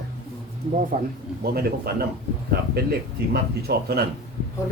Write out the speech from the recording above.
บ่ฝัน บ่แม่นเลขความฝันนำครับ เป็นเลขที่มักที่ชอบเท่านั้น